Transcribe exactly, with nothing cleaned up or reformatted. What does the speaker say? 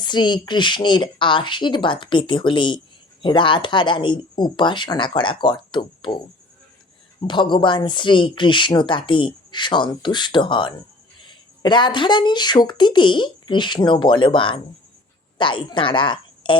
শ্রীকৃষ্ণের আশীর্বাদ পেতে হলে রাধারানীর উপাসনা করা কর্তব্য। ভগবান শ্রীকৃষ্ণ তাতে সন্তুষ্ট হন। রাধারানীর শক্তিতেই কৃষ্ণ বলবান, তাই তাঁরা।